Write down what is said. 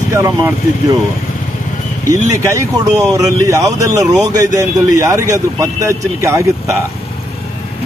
ನಮಸ್ಕಾರ ಮಾಡ್ತಿದ್ದೆವು. ಇಲ್ಲಿ ಕೈ ಕೊಡುವವರಲ್ಲಿ ಯಾವುದೆಲ್ಲ ರೋಗ ಇದೆ ಅಂತೇಳಿ ಯಾರಿಗಾದ್ರೂ ಪತ್ತೆ ಹಚ್ಚಲಿಕ್ಕೆ ಆಗುತ್ತಾ?